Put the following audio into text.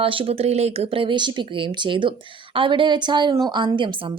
ആശുപത്രിയിലേക്ക് പ്രവേശിപ്പിക്കുകയും ചെയ്തു. അവിടെ വെച്ചായിരുന്നു അന്ത്യം സംഭവിച്ചത്.